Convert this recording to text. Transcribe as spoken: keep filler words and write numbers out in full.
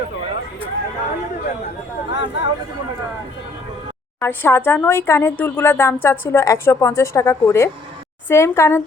আর সাজানো এই কানের দুলগুলোর দাম চাচ্ছিল একশো পঞ্চাশ টাকা করে। সেম কানের।